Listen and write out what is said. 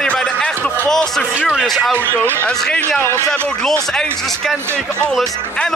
Hier bij de echte Fast and Furious auto. Het is geniaal, want ze hebben ook Los Angeles kenteken, alles. En